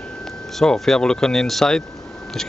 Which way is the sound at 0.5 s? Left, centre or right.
Centre.